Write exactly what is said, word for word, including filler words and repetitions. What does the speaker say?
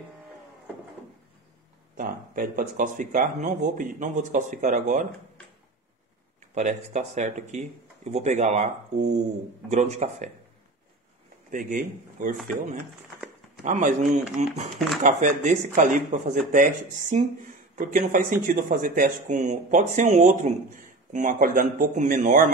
Tá, pede para descalcificar. Não vou pedir, não vou descalcificar agora. Parece que está certo aqui. Eu vou pegar lá o grão de café. Peguei, Orfeu, né? Ah, mas um, um, um café desse calibre para fazer teste? Sim, porque não faz sentido eu fazer teste com... Pode ser um outro com uma qualidade um pouco menor.